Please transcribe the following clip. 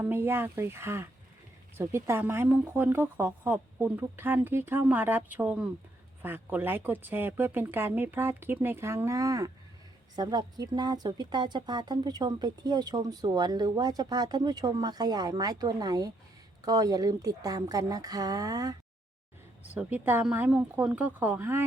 ไม่ยากเลยค่ะ โสภิตาไม้มงคลก็ขอขอบคุณทุกท่านที่เข้ามารับชม ฝากกดไลค์กดแชร์เพื่อเป็นการไม่พลาดคลิปในครั้งหน้า สำหรับคลิปหน้าโสภิตาจะพาท่านผู้ชมไปเที่ยวชมสวน หรือว่าจะพาท่านผู้ชมมาขยายไม้ตัวไหน ก็อย่าลืมติดตามกันนะคะ โสภิตาไม้มงคลก็ขอให้